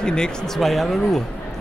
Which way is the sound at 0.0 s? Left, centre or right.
Centre.